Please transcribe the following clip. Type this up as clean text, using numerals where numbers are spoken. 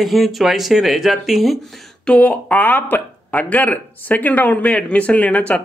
हैं, चॉइसें रह जाती हैं। तो आप अगर सेकंड राउंड में एडमिशन लेना चाहते